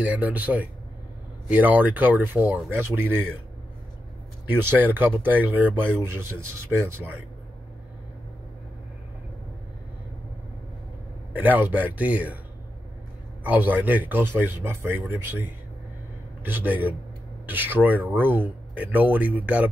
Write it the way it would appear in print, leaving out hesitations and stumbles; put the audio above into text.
He had nothing to say. He had already covered it for him. That's what he did. He was saying a couple things and everybody was just in suspense, like. And that was back then. I was like, nigga, Ghostface is my favorite MC. This nigga destroyed a room and no one even got up.